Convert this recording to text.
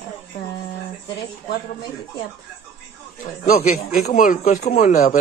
Hasta 3, 4 meses ya. Pues, No, que es como la.